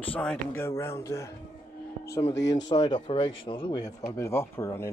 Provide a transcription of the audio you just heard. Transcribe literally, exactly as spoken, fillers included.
Side and go round uh, some of the inside operationals. Oh, we have got a bit of opera on in.